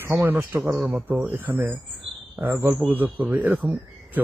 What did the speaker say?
সময় নষ্ট করার মতো এখানে গল্পগুজব করবে এরকম কেউ।